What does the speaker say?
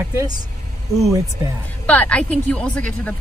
Practice. Ooh, it's bad. But I think you also get to the